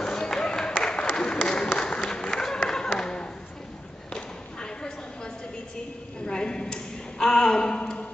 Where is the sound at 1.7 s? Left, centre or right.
Centre.